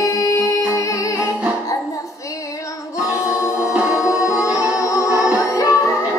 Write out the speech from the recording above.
And I'm feeling good, yeah.